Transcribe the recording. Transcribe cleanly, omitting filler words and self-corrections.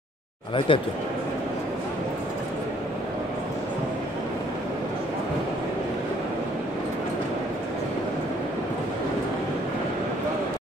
I like that.